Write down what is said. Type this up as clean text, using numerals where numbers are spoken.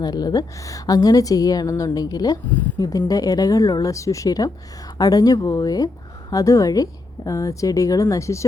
നല്ലത്. അങ്ങനെ ചെയ്യുകയാണെന്നുണ്ടെങ്കിൽ ഇതിന്റെ ഇലകളിലുള്ള സുഷിരം അടഞ്ഞു പോവുകയും അതുവഴി ചെടികൾ നശിച്ചു.